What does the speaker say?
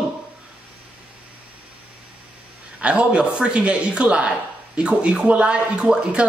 I hope you freaking get E. coli. E. coli.